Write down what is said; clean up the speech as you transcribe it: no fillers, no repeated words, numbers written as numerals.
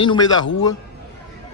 No meio da rua.